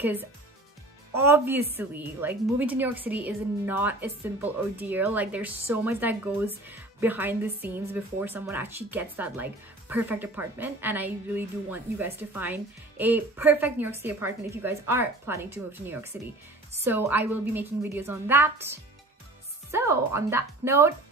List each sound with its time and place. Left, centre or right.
0.0 s a woman's voice: centre